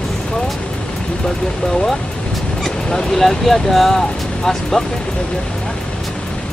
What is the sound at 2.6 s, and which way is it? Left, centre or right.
Speech, centre.